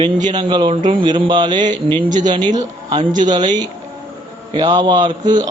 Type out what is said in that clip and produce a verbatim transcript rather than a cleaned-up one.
வெஞ்சினங்க ளொன்றும் விரும்பாலே நெஞ்சுதனில் அஞ்சுதலை யாவார்க்கு.